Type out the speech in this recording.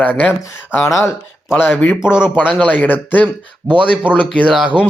ஆனால் பல விழிப்புணர்வு படங்களை எடுத்து போதைப் பொருளுக்கு எதிராகவும்.